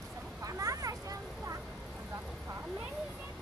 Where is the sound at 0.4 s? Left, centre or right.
Right.